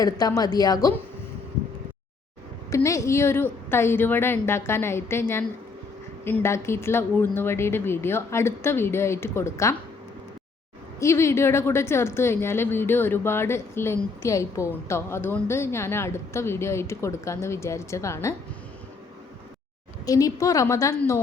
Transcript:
എടുത്താൽ മതിയാകും. പിന്നെ ഈ ഒരു തൈരുവട ഉണ്ടാക്കാനായിട്ട് ഞാൻ ഉണ്ടാക്കിയിട്ടുള്ള ഉഴുന്നുവടയുടെ വീഡിയോ അടുത്ത വീഡിയോ ആയിട്ട് കൊടുക്കാം. ഈ വീഡിയോയുടെ കൂടെ ചേർത്ത് കഴിഞ്ഞാൽ വീഡിയോ ഒരുപാട് ലെങ്തി ആയി പോകും കേട്ടോ. അതുകൊണ്ട് ഞാൻ അടുത്ത വീഡിയോ ആയിട്ട് കൊടുക്കാമെന്ന് വിചാരിച്ചതാണ്. ഇനിയിപ്പോൾ റമദാൻ.